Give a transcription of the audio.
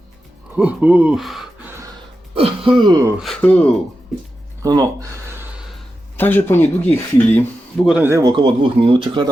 No. Także po niedługiej chwili, długo to nie zajęło, około 2 minut, czekolada.